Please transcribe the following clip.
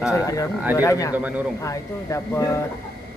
Sorry, Adi Rominto juaranya. Adi Rominto Manurung. Nah, itu dapat.